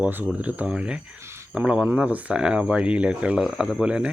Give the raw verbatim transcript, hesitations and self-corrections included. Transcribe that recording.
Pose കൊടുത്തിട്ട് താഴെ നമ്മൾ വന്ന വഴിയിലേക്കുള്ള അതുപോലെ തന്നെ.